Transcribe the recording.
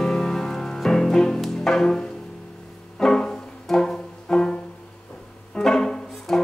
(no speech)